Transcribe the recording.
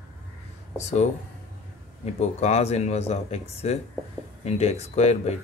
So இப்போது cos inverse of x into x square by